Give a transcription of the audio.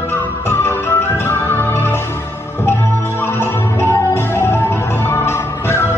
(no speech)